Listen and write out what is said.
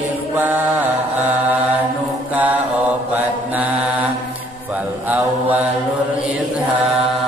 Ikhfa anu kaopatna. Fal awwalul izhar.